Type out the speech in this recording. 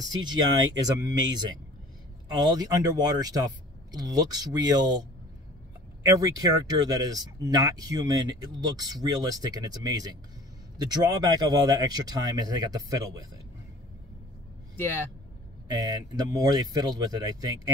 CGI is amazing. All the underwater stuff looks real. Every character that is not human, it looks realistic and it's amazing. The drawback of all that extra time is they got to fiddle with it. Yeah. And the more they fiddled with it, I think.